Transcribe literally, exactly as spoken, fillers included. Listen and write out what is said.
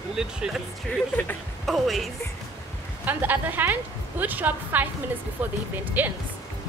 Literally. That's true. Always. On the other hand, who'd show up five minutes before the event ends?